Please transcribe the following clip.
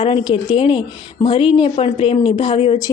કારણ કે તેણે મરીને પણ પ્રેમ નિભાવ્યો છે.